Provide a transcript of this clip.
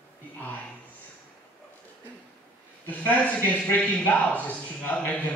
The eyes. Defense against breaking vows is to not make them.